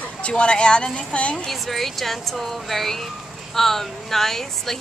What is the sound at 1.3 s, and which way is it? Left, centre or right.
A woman's voice, centre.